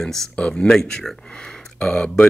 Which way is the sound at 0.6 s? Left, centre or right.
Centre.